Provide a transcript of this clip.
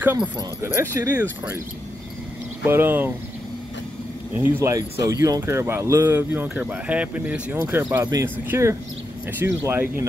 Coming from, because that shit is crazy. But and he's like, so you don't care about love, you don't care about happiness, you don't care about being secure. And she was like, you